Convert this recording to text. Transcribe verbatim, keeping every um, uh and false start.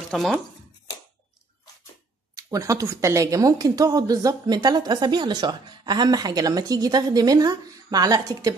برطمان ونحطه في التلاجة. ممكن تقعد بالظبط من ثلاث أسابيع لشهر. اهم حاجة لما تيجي تاخدي منها معلقتك تبقى.